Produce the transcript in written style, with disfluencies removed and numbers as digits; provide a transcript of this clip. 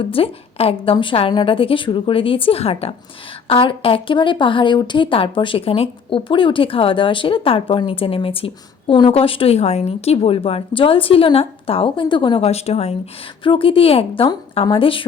একদম 9:30 থেকে শুরু করে দিয়েছি হাঁটা। আর একেবারে পাহাড়ে উঠে তারপর সেখানে উপরে উঠে খাওয়া দাওয়া সেরে তারপর নিচে নেমেছি। কোনো কষ্টই হয়নি, কি বলবো আর। জল ছিল না, তাও কিন্তু কোনো কষ্ট হয়নি। প্রকৃতি একদম আমাদের।